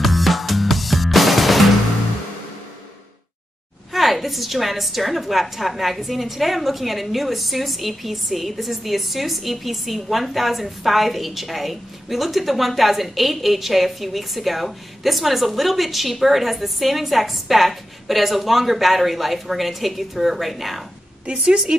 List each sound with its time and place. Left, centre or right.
0.0 s music: centre
3.9 s a woman's voice: centre
21.3 s a woman's voice: right